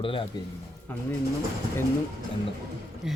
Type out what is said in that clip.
കൂടുതൽ ഹാപ്പി ആയിരിക്കും. അന്ന് ഇന്നും എന്നും. എന്നും.